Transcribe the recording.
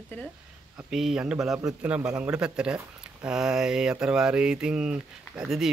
අපි යන්න බලාපොරොත්තු වෙනවා බලංගොඩ පැත්තට. ඒ අතර වාරයේ ඉතින් මැදදී.